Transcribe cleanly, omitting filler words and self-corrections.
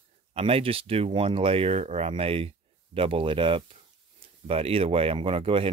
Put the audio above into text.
I may just do one layer or I may double it up, but either way, I'm going to go ahead.